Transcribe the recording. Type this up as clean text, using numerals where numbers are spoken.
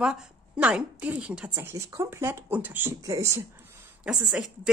Aber nein, die riechen tatsächlich komplett unterschiedlich. Das ist echt